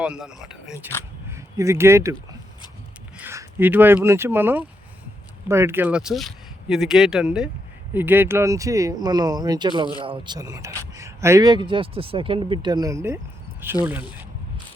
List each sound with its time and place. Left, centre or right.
0.0 s speech: centre
3.2 s speech: centre